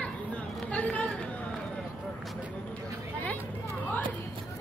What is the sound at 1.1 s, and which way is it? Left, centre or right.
Run, centre.